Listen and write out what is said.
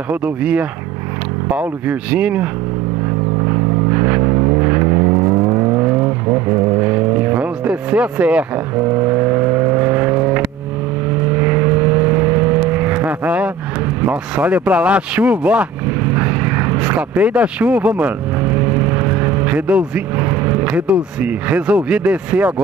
Rodovia Paulo Virgínio. E vamos descer a serra. Nossa, olha pra lá a chuva, ó. Escapei da chuva, mano. Resolvi descer agora.